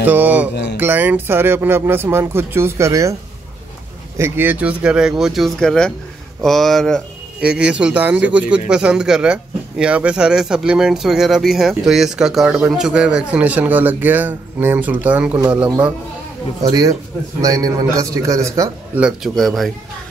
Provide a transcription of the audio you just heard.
तो क्लाइंट सारे अपना अपना सामान खुद चूज़ कर रहे हैं, एक ये चूज़ कर रहा है, एक वो चूज़ कर रहा है, और एक ये सुल्तान भी कुछ कुछ पसंद कर रहा है। यहाँ पे सारे सप्लीमेंट्स वगैरह भी हैं। तो ये इसका कार्ड बन चुका है, वैक्सीनेशन का लग गया है, नेम सुल्तान, कुणाल लंबा, और ये 9 in 1 का स्टिकर इसका लग चुका है भाई।